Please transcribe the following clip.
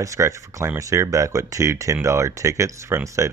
Scratcher for Claimers here, back with two $10 tickets from the state